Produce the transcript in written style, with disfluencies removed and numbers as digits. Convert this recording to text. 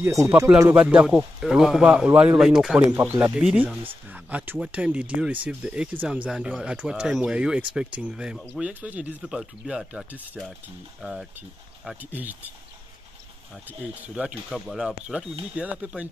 Ku lupapula lwe baddako, olw'okuba olwaleero balina okukola empapula bbiri. At what time did you receive the exams and at what time were you expecting them? We expecting this paper to be at least at 8, so that we cover up, so that we meet the other paper in.